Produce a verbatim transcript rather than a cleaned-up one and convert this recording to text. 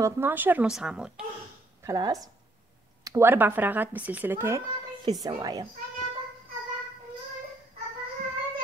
واثناشر نص عمود، خلاص، وأربع فراغات بسلسلتين في الزوايا.